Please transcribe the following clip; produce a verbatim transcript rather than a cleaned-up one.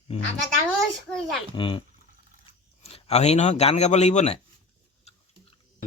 তাৰপৰা ডাঙৰ স্কুল যাম। উম। আৰু হেৰি নহয়, গান গাব লাগিব নাই?